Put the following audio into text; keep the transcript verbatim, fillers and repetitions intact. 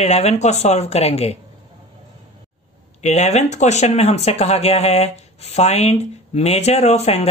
Eleven को solve करेंगे। Eleventh question में हमसे कहा गया है find measure of angle.